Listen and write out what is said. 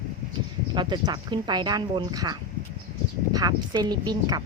เราจะจับขึ้นไปด้านบนค่ะ พับเส้นริบบิ้นกลับ